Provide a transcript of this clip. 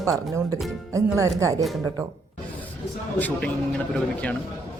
പറഞ്ഞുകൊണ്ടിരിക്കും. അത് നിങ്ങളാരും കാര്യമാക്കണ്ട കേട്ടോ. ഷൂട്ടിംഗ് ഇങ്ങനെ പുരോഗമിക്കുകയാണ്.